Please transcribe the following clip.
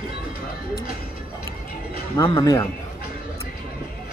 Mamma mia.